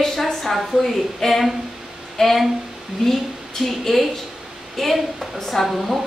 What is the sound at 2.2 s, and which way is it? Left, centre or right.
Speech, centre.